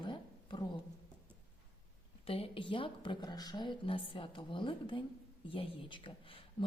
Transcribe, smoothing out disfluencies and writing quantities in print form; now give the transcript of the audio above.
Про те, як прикрашають на свято Великдень яєчка. Ми